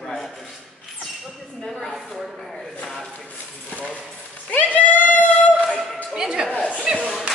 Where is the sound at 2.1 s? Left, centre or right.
Centre.